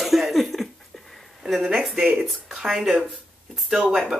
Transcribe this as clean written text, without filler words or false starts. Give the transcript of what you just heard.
Bed. And then the next day, it's still wet, but